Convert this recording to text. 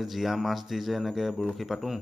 জীয়া মাছ দি যে এনেকৈ বৰশী পাতোঁ।